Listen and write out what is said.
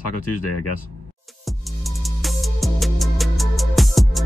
Taco Tuesday, I guess.